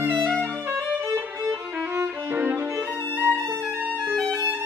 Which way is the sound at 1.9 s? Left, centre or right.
Right.